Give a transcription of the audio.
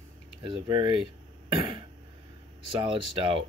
It's a very solid stout.